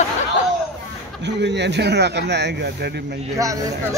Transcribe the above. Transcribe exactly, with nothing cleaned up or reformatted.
Wingi ora kena enggak dari menjadi.